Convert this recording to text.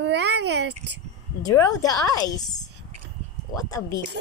Red. Draw the eyes. What a big